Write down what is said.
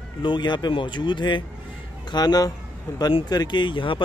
लोग यहाँ पे मौजूद हैं। खाना बंद करके यहाँ पर।